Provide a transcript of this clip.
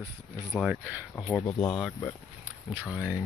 This is like a horrible vlog, but I'm trying.